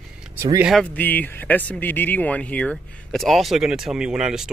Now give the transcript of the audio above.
So we have the SMD DD1 here. That's also going to tell me when I